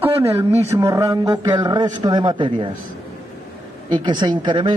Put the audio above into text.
Con el mismo rango que el resto de materias y que se incremente.